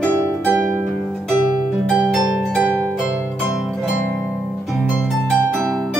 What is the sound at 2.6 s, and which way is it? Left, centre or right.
Harp, right.